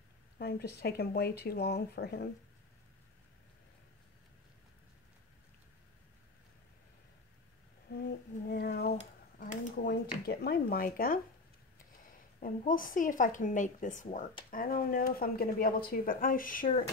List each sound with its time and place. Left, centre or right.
0.4 s speech: left
7.9 s a sound: left
10.2 s a woman's voice: left
12.4 s a woman's voice: left